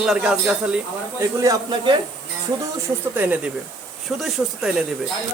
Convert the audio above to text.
গাছগাছালি, এগুলি আপনাকে শুধু সুস্থতা এনে দিবে, শুধুই সুস্থতা এনে দিবে।